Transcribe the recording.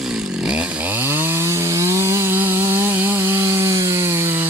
(no speech)